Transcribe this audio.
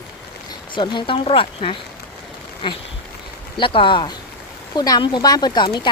สวนแห่งต้องรอดนะ อ่ะ แล้วก็ ผู้นำหมู่บ้านเปิดก็มีก